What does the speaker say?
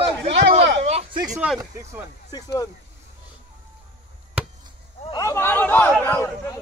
6-1. 6-1. 6-1.